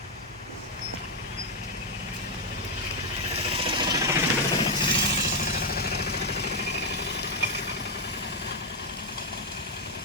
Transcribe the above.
(no speech)